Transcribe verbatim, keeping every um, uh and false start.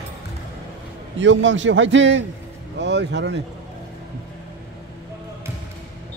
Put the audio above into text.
이용광 씨 화이팅! 어이, 잘하네.